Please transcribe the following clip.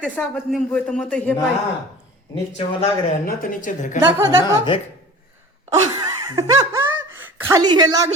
ते साबत निंबू आहे तर मग ते हे पाहिजे. ना, नीचे वो लाग रहा है ना, तो नीचे धरका. देखो, देखो. देख. खाली हे लागले.